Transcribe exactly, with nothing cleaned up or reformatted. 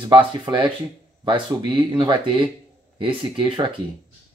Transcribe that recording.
Desbaste flat vai subir e não vai ter esse queixo aqui.